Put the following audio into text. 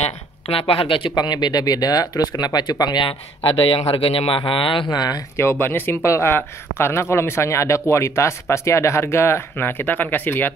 Kenapa harga cupangnya beda-beda? Terus kenapa cupangnya ada yang harganya mahal? Nah, jawabannya simple, A. Karena kalau misalnya ada kualitas, pasti ada harga. Nah, kita akan kasih lihat.